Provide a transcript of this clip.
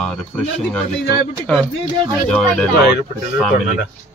Refreshing ಆಗಿತ್ತು. Enjoyed a lot with family.